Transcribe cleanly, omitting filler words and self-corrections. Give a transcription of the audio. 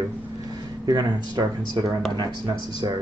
You're going to have to start considering the next necessary.